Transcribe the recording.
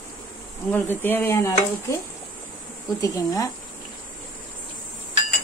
உங்களுக்கு தேவையான அளவுக்கு ஊற்றிக்கோங்க.